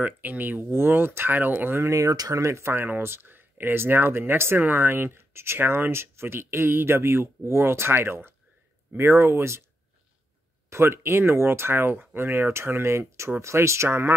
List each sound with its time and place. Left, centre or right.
0.0 s speech: right
1.9 s speech: right
10.7 s speech: right